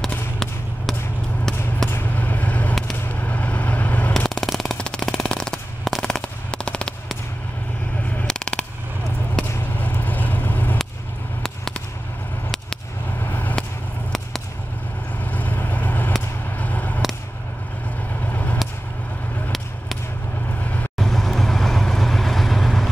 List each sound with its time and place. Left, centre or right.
1.9 s vehicle: left
2.1 s vehicle: left
4.1 s shuffling cards: centre
6.0 s machine gun: centre
8.3 s a sound: centre
9.8 s vehicle: left
11.4 s a sound: centre
13.2 s vehicle: left
15.3 s vehicle: left
18.3 s vehicle: left
21.0 s vehicle: centre